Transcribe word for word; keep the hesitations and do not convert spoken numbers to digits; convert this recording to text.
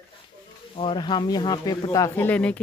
और हम यहाँ पे पटाखे लेने के।